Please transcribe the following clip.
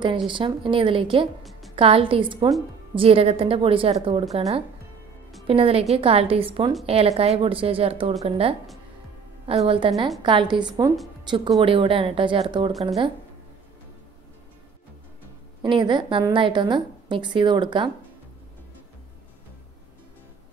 അതിന് ശേഷം ഇനി ഇതിലേക്ക് 1/4 ടീസ്പൂൺ ജീരകത്തിന്റെ പൊടി ചേർത്ത് കൊടുക്കുകയാണ്. പിന്നെ അതിലേക്ക് 1/4 ടീസ്പൂൺ ഏലക്കായ പൊടിച്ച് ചേർത്ത് കൊടുക്കുന്നുണ്ട്. അതുപോലെ തന്നെ 1/4 ടീസ്പൂൺ ചുക്ക് പൊടി കൂടെയാണ് കേട്ടോ ചേർത്ത് കൊടുക്കുന്നത്. ഇനി ഇത് നന്നായിട്ടൊന്ന് മിക്സ് ചെയ്ത് കൊടുക്കാം.